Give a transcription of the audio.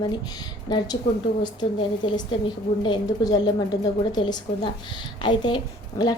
నడుచుకుంటూ వస్తుంది అని తెలిస్తే మీకు గుండె ఎందుకు జల్లమంటుందో కూడా తెలుసుకుందాం. అయితే.